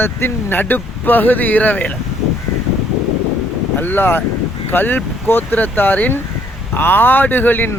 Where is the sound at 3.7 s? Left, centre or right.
Left.